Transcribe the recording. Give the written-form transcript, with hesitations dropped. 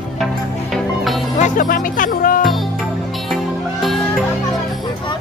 Wes do pamitan urung?